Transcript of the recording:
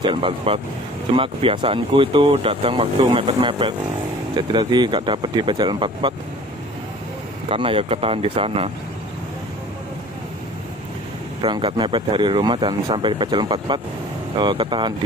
PCL 44. Cuma kebiasaanku itu datang waktu mepet-mepet. Jadi tadi nggak dapet di PCL 44 karena ya ketahan di sana. Berangkat mepet dari rumah dan sampai di PCL 44 ketahan di